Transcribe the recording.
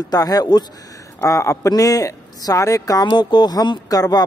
है उस अपने सारे कामों को हम करवा।